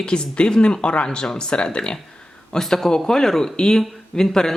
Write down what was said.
Якийсь дивним оранжевим всередині. Ось такого кольору, і він переносить.